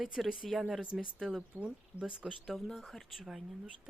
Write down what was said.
Росіяни розмістили пункт безкоштовного харчування нужденних.